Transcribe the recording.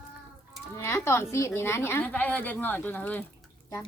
นี่นะตอนซีดนี่นะนี่อ่ะ ไม่ใช่เฮ้ยเด็กหน่อยตัวน่ะเฮ้ย จำ